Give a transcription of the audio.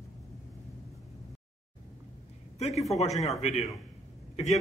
Thank you for watching our video. If you have